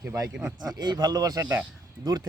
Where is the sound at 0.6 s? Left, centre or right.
Right.